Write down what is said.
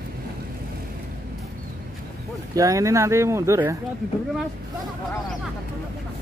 Yang ini nanti mundur ya.